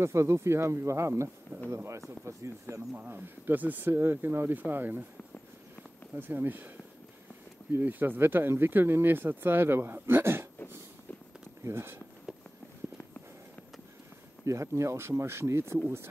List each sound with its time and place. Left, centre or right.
0.0 s speech: right
3.0 s speech: right
6.1 s speech: right
7.7 s speech: right
11.6 s speech: right
14.4 s speech: right